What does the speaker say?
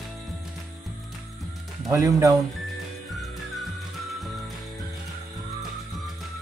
Volume down.